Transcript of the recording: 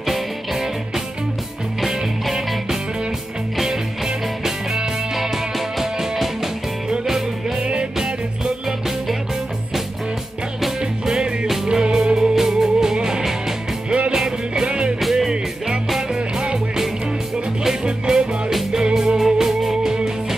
Heard of a van that is loaded up with weapons, packed up and ready to roll. Heard of a van down by the highway, a place that nobody knows.